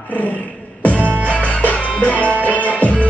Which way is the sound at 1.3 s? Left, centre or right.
Left.